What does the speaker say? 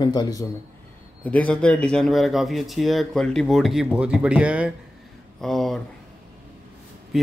4500 में। तो देख सकते हैं डिज़ाइन वगैरह काफ़ी अच्छी है, क्वालिटी बोर्ड की बहुत ही बढ़िया है। और।